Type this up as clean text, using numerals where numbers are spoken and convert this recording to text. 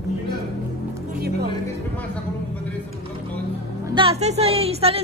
Da, stai să instalez.